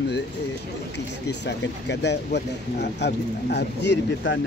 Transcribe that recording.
Кисса, когда вот Абдир.